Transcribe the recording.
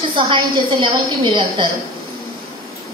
సహాయం చేసే లెవెల్కి మీరు వెళ్తారు.